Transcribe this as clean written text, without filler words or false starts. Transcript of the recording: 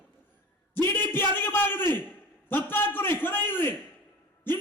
GDP அதிகமாகுது, பற்றாக்குறை குறையுது.